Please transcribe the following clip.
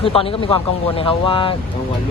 คือตอนนี้ก็มีความกังวลนะครับว่า กังวล